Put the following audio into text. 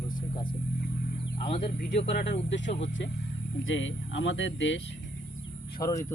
হচ্ছে গাছে। আমাদের ভিডিও করাটার উদ্দেশ্য হচ্ছে যে আমাদের দেশ ষড়ঋতু।